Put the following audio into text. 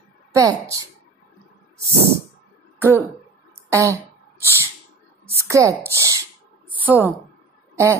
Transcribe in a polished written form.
Patch. S, Cr, A, Ch, scratch. F, A.